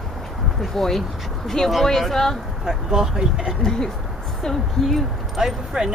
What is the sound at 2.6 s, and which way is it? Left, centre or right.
Speech, centre.